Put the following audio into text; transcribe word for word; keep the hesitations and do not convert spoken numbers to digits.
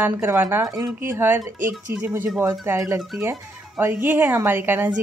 करवाना, इनकी हर एक चीज़ें मुझे बहुत प्यारी लगती है। और ये है हमारे कान्हा जी।